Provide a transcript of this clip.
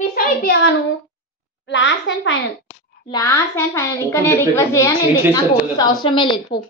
ఇస్తావా ఇప్పియవా నువ్వు? Last and final, last and final. ఇంకా నేను రిక్వెస్ట్ చేయను, నాకు అవసరమే లేదు. పో.